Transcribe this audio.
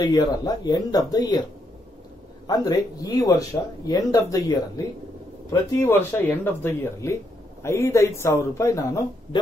Year ಅಲ್ಲ, end of the year. ಅಂದ್ರೆ ಈ ವರ್ಷ end of the year ಅಲ್ಲಿ, ಪ್ರತಿ ವರ್ಷ end of the year ಅಲ್ಲಿ 5-5 ಸಾವಿರ ರೂಪಾಯಿ ನಾನು.